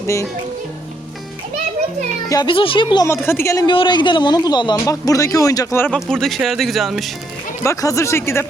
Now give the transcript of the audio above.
Değil. Ya biz o şeyi bulamadık. Hadi gelin bir oraya gidelim, onu bulalım. Bak buradaki oyuncaklara bak, buradaki şeyler de güzelmiş. Bak hazır şekilde.